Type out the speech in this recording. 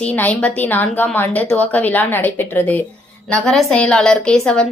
54ஆம் ஆண்டு துவக்க விழா நடைபெற்றது. நகர செயலாளர் கேசவன்.